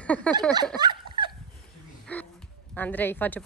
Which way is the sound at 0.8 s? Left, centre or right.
Centre.